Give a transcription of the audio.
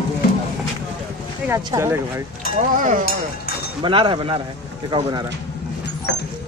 अच्छा। चलेगा भाई, बना रहा है, बना रहा है, एक और बना रहा है।